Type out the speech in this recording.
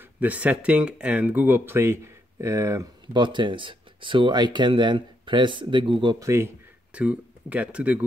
the setting and Google Play buttons. So I can then press the Google Play to get to the